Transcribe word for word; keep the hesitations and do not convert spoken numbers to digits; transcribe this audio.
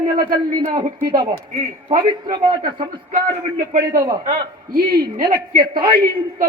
ನೆಲದಲ್ಲಿ ನಾ ಹುಟ್ಟಿದವ, ಹ್ಮ್. ಪವಿತ್ರವಾದ ಸಂಸ್ಕಾರವನ್ನು ಪಡೆದವ. ಹಾ. ಈ ನೆಲಕ್ಕೆ ತಾಯಿ ಅಂತ.